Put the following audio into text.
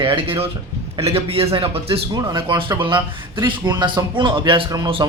Add કર્યો છે. એટલે કે પીએસઆઈના 25 ગુણ અને કોન્સ્ટેબલના 30 ગુણના સંપૂર્ણ અભ્યાસક્રમનો.